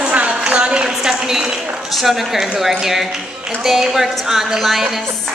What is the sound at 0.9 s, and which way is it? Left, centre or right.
A woman's voice, centre.